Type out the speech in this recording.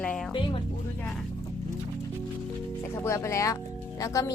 แล้ว เบ้งเหมือนปูด้วยจ้า ใส่ข้าวเบือไปแล้ว แล้วก็มี